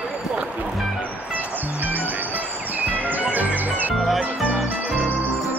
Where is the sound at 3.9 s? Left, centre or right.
Centre.